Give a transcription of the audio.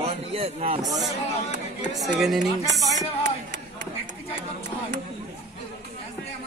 Second innings.